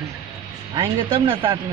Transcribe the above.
आएंगे तब ना साथ में।